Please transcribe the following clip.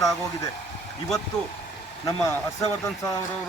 ಆಗೋಗಿದೆ. ಇವತ್ತು ನಮ್ಮ ಹರ್ಷವರ್ಧನ್ ಸರ್ ಅವರು.